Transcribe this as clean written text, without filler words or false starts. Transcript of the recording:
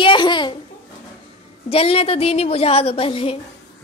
ये है, जलने तो दी नहीं, बुझा दो पहले।